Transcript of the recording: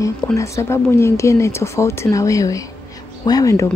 Kuna sababu nyingine tofauti na wewe. Wewe ndo.